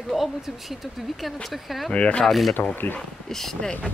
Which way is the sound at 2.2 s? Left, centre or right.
Centre.